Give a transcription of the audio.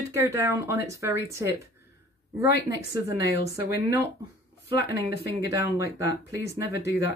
Go down on its very tip, right next to the nail, so we're not flattening the finger down like that. Please never do that.